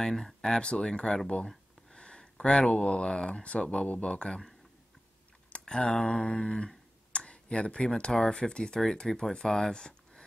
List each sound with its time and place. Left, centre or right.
0.0 s speech: centre
5.7 s speech: centre